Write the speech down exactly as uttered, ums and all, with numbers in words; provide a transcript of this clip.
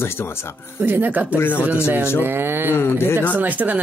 な人がさ、売れなかったりするんだよね。うん、で下手くそな人が。